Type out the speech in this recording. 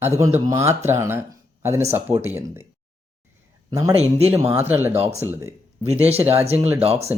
അതുകൊണ്ട് മാത്രമാണ് അതിനെ സപ്പോർട്ട് ചെയ്യുന്നത്. നമ്മുടെ ഇന്ത്യയിൽ മാത്രമല്ല ഡോഗ്സ് ഉള്ളത്, വിദേശ രാജ്യങ്ങളിൽ ഡോഗ്സ്.